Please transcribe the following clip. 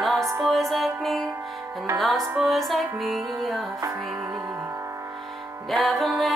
Lost boys like me and lost boys like me are free. Never.